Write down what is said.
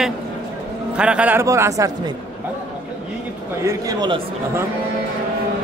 Qanaqalari bor assortiment? Yangi tuqqan erkak bolasi.